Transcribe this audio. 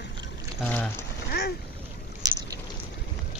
हाँ।